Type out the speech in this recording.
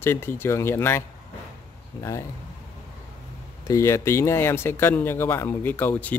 Trên thị trường hiện nay. Đấy. Thì tí nữa em sẽ cân cho các bạn một cái cầu 9.